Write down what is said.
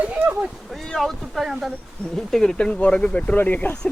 ஐயோ, அவுத்துட்டா அந்த. வீட்டுக்கு ரிட்டர்ன் போறதுக்கு பெட்ரோல் அடிக்க காசு.